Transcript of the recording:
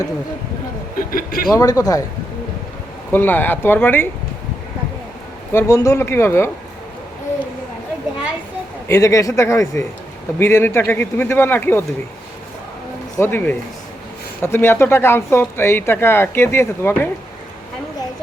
তোমার বাড়ি কোথায়? খুলনা। আর তোমার বাড়ি? তোমার বন্ধু হলো কিভাবে ও? এই জায়গায় এসে দেখা হয়েছে। তো বিরিয়ানির টাকা কি তুমি দেবা নাকি ও দিবে? ও দিবে। তা তুমি এত টাকা আনছো, এই টাকা কে দিয়েছে তোমাকে? আমি।